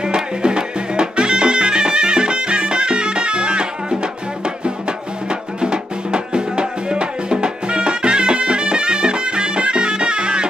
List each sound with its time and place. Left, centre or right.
0.0 s music: right